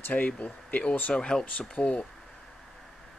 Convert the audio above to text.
Table. It also helps support.